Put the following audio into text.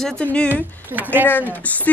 Zitten nu in een